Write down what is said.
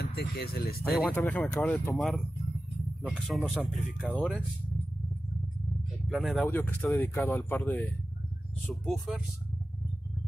Que es el estéreo. Ahí aguanta, déjame acabar de tomar lo que son los amplificadores. El plano de audio que está dedicado al par de subwoofers.